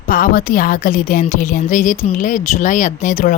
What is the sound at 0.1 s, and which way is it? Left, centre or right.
A woman's voice, left.